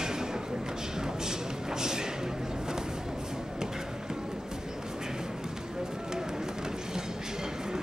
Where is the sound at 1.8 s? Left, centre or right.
Right.